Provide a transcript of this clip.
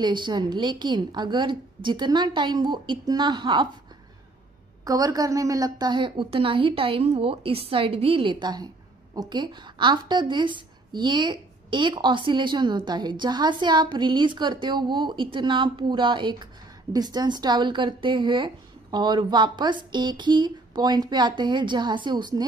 लेकिन अगर जितना टाइम वो इतना हाफ कवर करने में लगता है उतना ही टाइम वो इस साइड भी लेता है। Okay, after this ये एक ऑसिलेशन होता है, जहां से आप रिलीज करते हो वो इतना पूरा एक डिस्टेंस ट्रैवल करते हुए और वापस एक ही पॉइंट पे आते हैं जहां से उसने।